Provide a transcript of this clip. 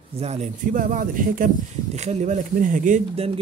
زعلان. في بقى بعض الحكم تخلي بالك منها جدا.